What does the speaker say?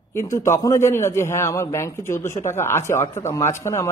কিন্তু তখনও জানি না যে হ্যাঁ আমার ব্যাংকে 1400 টাকা আছে, অর্থাৎ মাঝখানে আমার।